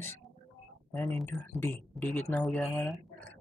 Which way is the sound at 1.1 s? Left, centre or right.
Centre.